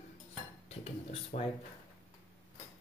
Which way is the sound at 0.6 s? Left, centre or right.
Left.